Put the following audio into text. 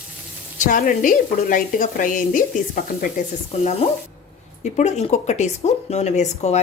చాలండి, ఇప్పుడు లైట్గా ఫ్రై అయింది, తీసి పక్కన పెట్టేసేసుకుందాము. ఇప్పుడు ఇంకొక టీ స్పూన్ నూనె వేసుకోవాలి.